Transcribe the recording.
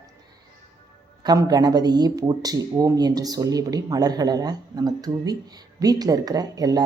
Come கணபதியே போற்றி ஓம் என்று சொல்லியபடி மலர்களால் நம்ம தூவி வீட்டில் இருக்கிற எல்லா.